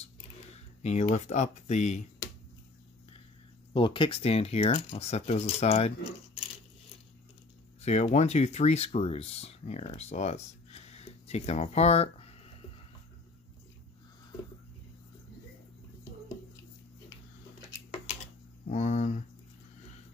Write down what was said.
And you lift up the little kickstand here. I'll set those aside. So you got 1, 2, 3 screws here. So let's take them apart. 1,